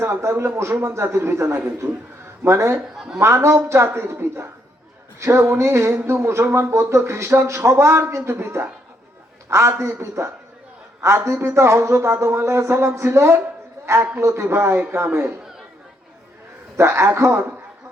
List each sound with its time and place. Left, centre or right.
0.0 s a man's voice: right
1.6 s a man's voice: right
2.4 s a man's voice: right
16.7 s speech: right